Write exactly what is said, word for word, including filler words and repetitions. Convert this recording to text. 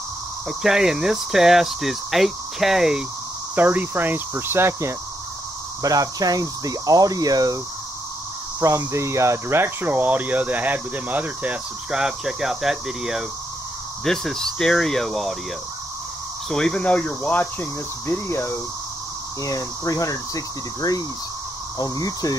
Okay, and this test is eight K, thirty frames per second, but I've changed the audio from the uh, directional audio that I had within my other test. Subscribe, check out that video. This is stereo audio. So even though you're watching this video in three hundred sixty degrees on YouTube,